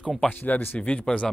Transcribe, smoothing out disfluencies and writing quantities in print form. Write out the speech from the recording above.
Compartilhar esse vídeo para os